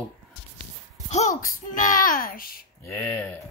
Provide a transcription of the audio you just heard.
Hulk smash! Yeah.